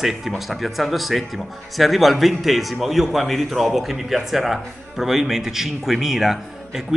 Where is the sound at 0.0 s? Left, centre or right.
Centre.